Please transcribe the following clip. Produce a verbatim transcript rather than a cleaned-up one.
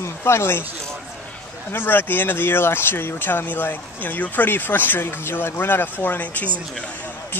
Finally, I remember at the end of the year last year, you were telling me, like, you know, you were pretty frustrated because you're like, we're not a four and eight team. Yeah. Do